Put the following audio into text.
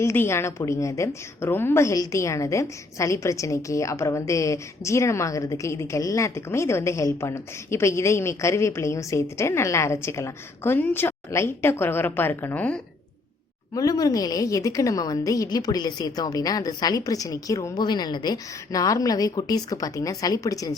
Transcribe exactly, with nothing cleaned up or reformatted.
ஹெல்த்தியான பொடிங்க அது, ரொம்ப ஹெல்த்தியானது. சளி பிரச்சனைக்கு, அப்புறம் வந்து ஜீரணமாகிறதுக்கு, இதுக்கு எல்லாத்துக்குமே இது வந்து ஹெல்ப் பண்ணும். இப்போ இதையுமே கருவேப்பிலையும் சேர்த்துட்டு நல்லா அரைச்சிக்கலாம். கொஞ்சம் லைட்டாக கொரகொரப்பாக இருக்கணும். முள்ளு முருங்கை இலையை எதுக்கு நம்ம வந்து இட்லி பொடியில் சேர்த்தோம் அப்படின்னா, அது சளி பிரச்சனைக்கு ரொம்பவே நல்லது. நார்மலாகவே குட்டீஸ்க்கு பார்த்திங்கன்னா சளி பிடிச்சிருந்துச்சு.